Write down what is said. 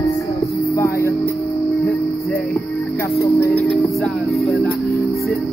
Myself some fire every day. I got so many desires, but I sit.